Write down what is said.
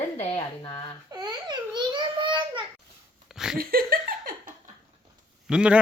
된대, 아리나. 응, 네가 많아. 눈물.